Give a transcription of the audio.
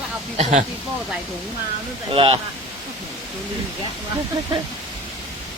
เอาปีโป้ปีโป้ใส่ถุงมานู่นใส่ถุงมาโอ้โหดูลิงอีกแล้ววะ